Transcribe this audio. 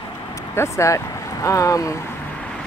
That's that.